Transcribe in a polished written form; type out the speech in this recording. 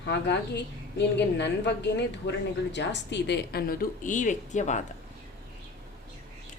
ಹಾಗಾಗಿ ನಿನಗೆ ನನ್ನ ಬಗ್ಗೆನೇ ಧೋರಣೆಗಳು ಜಾಸ್ತಿ ಇದೆ ಅನ್ನೋದು ಈ ವ್ಯಕ್ತಿಯ ವಾದ.